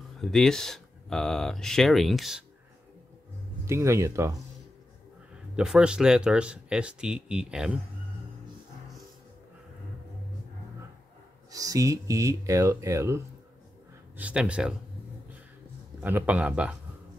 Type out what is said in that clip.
These sharings, tingnan nyo to. The first letters, STEM, CELL, stem cell. Ano pa nga ba?